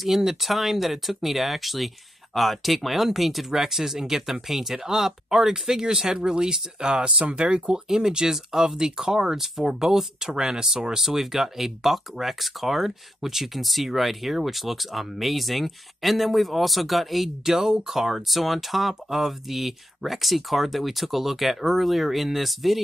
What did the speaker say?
In the time that it took me to actually take my unpainted Rexes and get them painted up, Arctic Figures had released some very cool images of the cards for both Tyrannosaurs. So we've got a Buck Rex card, which you can see right here, which looks amazing. And then we've also got a Doe card. So on top of the Rexy card that we took a look at earlier in this video,